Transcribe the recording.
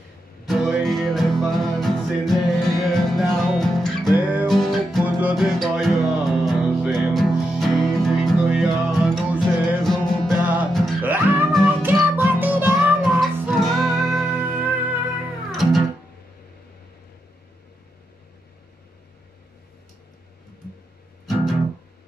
Doi elefanți se legănau pe o coză de paianjen și fiindcă ea nu se rupea, a mai chemat un elefant.